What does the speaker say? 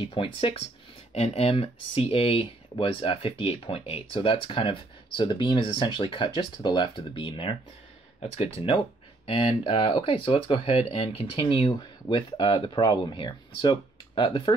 60.6, and MCA was 58.8. So that's kind of, so the beam is essentially cut just to the left of the beam there. That's good to note. And okay, so let's go ahead and continue with the problem here. So the first